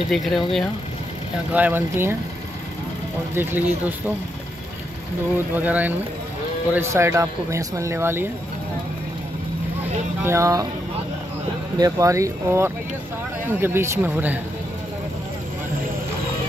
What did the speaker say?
देख रहे होंगे यहाँ गाय बनती हैं। और देख लीजिए दोस्तों दूध वगैरह इनमें। और इस साइड आपको भैंस मिलने वाली है। यहाँ व्यापारी और उनके बीच में हो रहे हैं।